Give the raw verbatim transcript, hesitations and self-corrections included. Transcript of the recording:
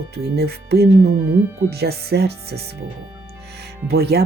Й невпинну муку для серця свого, бо я.